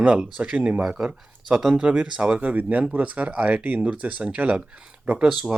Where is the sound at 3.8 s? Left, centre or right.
Right.